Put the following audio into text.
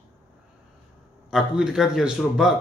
Ακούγεται κάτι για αριστερό μπακ.